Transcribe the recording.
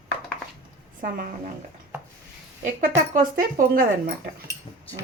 సమానంగా. ఎక్కువ తక్కువ వస్తే పొంగదనమాట.